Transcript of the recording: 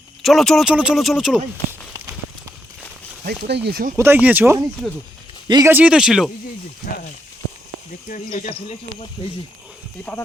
চলো চলো চলো চলো চলো চলো। ভাই কোথায় গিয়েছো? কোথায় গিয়েছো? এখানেই ছিল তো। এই গাছেই তো ছিল। এই যে, এই যে, দেখতে পাচ্ছি এটা ফেলেছে উপর। এই যে, এই পাতা।